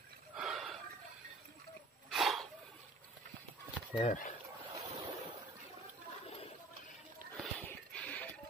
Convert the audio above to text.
There.